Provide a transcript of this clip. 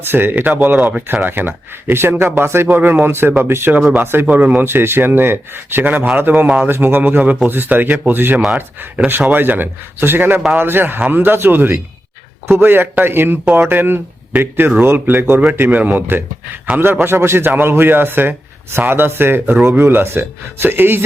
এটা বলার অপেক্ষা রাখে না। এশিয়ান কাপ বাছাই পর্বের মঞ্চে বা বিশ্বকাপের বাছাই পর্বের মঞ্চে এশিয়ানে সেখানে ভারত এবং বাংলাদেশ মুখোমুখি হবে 25 তারিখে, 25শে মার্চ, এটা সবাই জানেন। তো সেখানে বাংলাদেশের হামজা চৌধুরী খুবই একটা ইম্পর্টেন্ট ব্যক্তির রোল প্লে করবে টিমের মধ্যে। হামজার পাশাপাশি জামাল ভুঁইয়া আছে, সাদ আছে, রবিউল আছে। সো এই যে